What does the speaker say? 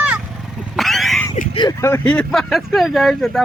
હવે એ 5 વાગે આવશે.